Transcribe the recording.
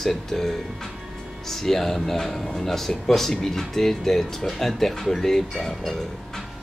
Si on a cette possibilité d'être interpellé par